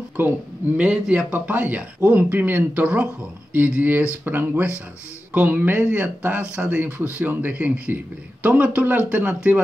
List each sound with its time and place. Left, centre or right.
0.7 s speech: centre
1.3 s a man's voice: right